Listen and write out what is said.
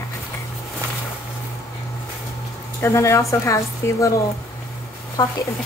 And then it also has the little pocket in the